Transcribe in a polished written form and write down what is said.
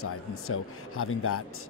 And so having that